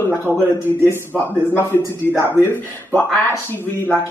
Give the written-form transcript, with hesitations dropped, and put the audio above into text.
Like I'm gonna do this, but there's nothing to do that with. But I actually really like it.